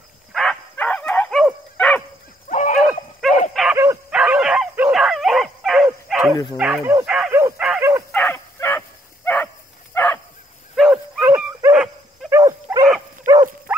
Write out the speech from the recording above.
Two different rabbits.